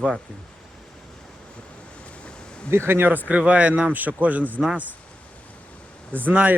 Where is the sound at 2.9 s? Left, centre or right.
Right.